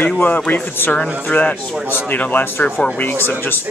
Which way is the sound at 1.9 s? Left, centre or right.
Left.